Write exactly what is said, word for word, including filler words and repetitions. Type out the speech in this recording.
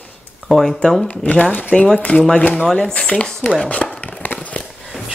Ó, então já tenho aqui o Magnolia Sensuelle.